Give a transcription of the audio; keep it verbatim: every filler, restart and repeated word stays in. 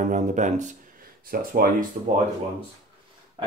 Around the bends. So that's why I use the wider ones.